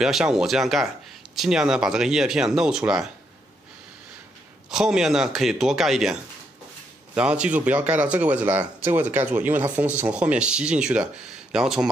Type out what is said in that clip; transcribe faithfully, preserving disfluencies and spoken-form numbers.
不要像我这样盖，尽量呢把这个叶片露出来，后面呢可以多盖一点，然后记住不要盖到这个位置来，这个位置盖住，因为它风是从后面吸进去的，然后从。